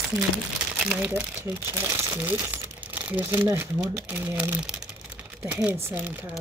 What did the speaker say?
Made up two chapsticks. Here's another one, and the hand sanitizer.